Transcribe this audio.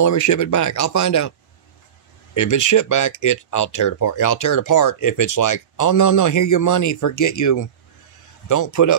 Let me ship it back. I'll find out. If it's shipped back, I'll tear it apart. I'll tear it apart if it's like, oh, no, no, here your money, forget you. Don't put up.